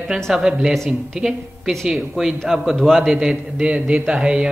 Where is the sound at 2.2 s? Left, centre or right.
Centre.